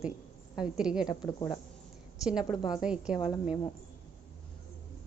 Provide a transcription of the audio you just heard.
అవి తిరిగేటప్పుడు కూడా. చిన్నప్పుడు బాగా ఎక్కేవాళ్ళం మేము.